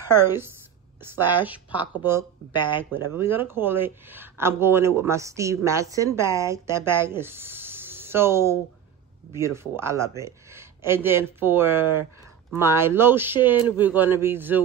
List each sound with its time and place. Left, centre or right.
0.1 s speech: centre
2.5 s speech: centre
3.1 s speech: centre